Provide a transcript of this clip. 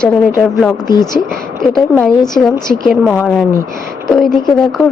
চ্যানেলে এটার ব্লগ দিয়েছি। তো এটা আমি বানিয়েছিলাম চিকেন মহারানি। তো এইদিকে দেখো।